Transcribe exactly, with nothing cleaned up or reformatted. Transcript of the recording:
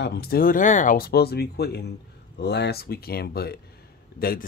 I'm still there. I was supposed to be quitting last weekend, but they